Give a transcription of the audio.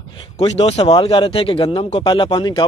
कुछ दोस्त सवाल कर रहे थे कि गंदम को पहला पानी कब।